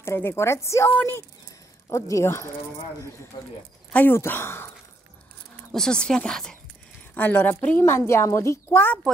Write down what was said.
Tre decorazioni. Oddio. Aiuto. Mi sono sfiancate. Allora, prima andiamo di qua, poi.